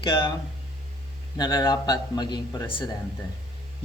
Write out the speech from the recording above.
Ka nararapat maging presidente.